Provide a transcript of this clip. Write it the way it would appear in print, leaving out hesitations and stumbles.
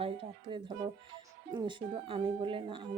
রাত্রে ধরো শুধু আমি বলে না।